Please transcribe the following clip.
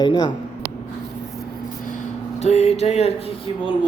তাই না? তো এটাই আর কি, কি বলবো।